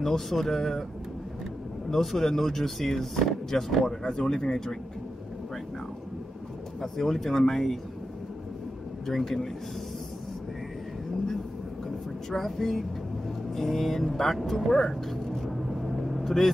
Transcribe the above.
No soda, no soda, no juices, just water. That's the only thing I drink right now. That's the only thing on my drinking list. And looking for traffic and back to work. Today is